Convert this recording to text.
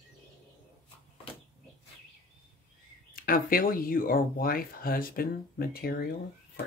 I feel you are wife, husband material for